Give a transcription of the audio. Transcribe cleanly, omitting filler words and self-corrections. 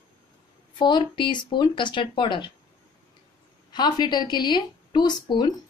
4 teaspoon custard powder, half litre के लिए 2 spoon.